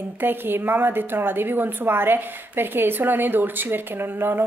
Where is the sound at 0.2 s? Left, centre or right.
Right.